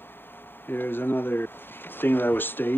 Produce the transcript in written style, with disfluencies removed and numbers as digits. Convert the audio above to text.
Here's another thing that was staged.